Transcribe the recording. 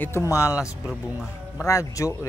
Itu malas berbunga, merajuk.